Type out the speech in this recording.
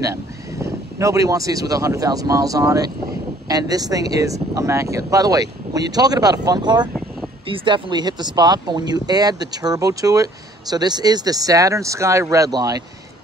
Them. Nobody wants these with 100,000 miles on it, and this thing is immaculate. By the way, when you're talking about a fun car, these definitely hit the spot, but when you add the turbo to it, so this is the Saturn Sky Redline.